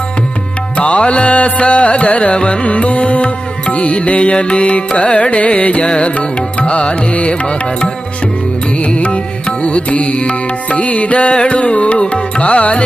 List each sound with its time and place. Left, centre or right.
0.8 s music: left
2.3 s carnatic music: left
2.6 s music: left
5.8 s carnatic music: left
6.1 s music: left
9.0 s music: left